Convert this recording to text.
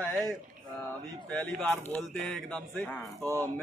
है, अभी पहली बार बोलते हैं एकदम से। हाँ। तो।